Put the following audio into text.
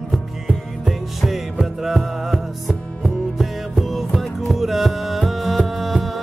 Que deixei pra trás, o tempo vai curar.